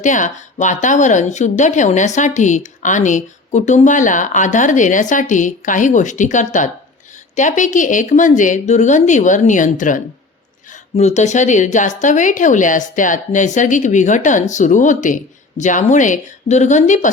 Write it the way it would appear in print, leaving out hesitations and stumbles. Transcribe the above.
त्या वातावरण शुद्ध ठेवण्यासाठी आणि कुटुंबाला आधार देण्यासाठी काही गोष्टी करतात. त्यापैकी एक म्हणजे दुर्गंधीवर नियंत्रण. मृत शरीर जास्त वेळ ठेवल्यास त्यात नैसर्गिक विघटन सुरू होते, ज्यामुळे दुर्गंधी.